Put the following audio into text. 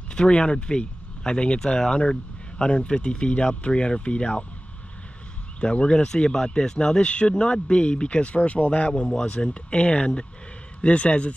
300 feet. I think it's 100, 150 feet up, 300 feet out. So we're going to see about this. Now this should not be, because first of all, that one wasn't, and this has its